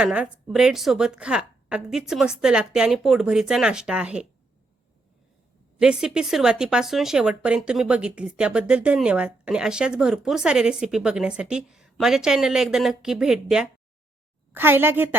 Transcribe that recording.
ब्रेडसोबत खा, अगदीच मस्त लागते आणि पोटभरीचा नाश्ता आहे. रेसिपी सुरुवातीपासून शेवटपर्यंत तुम्ही बघितलीच त्याबद्दल धन्यवाद आणि अशाच भरपूर सारे रेसिपी बघण्यासाठी माझ्या चॅनलला एकदा नक्की भेट द्या. खायला घेता.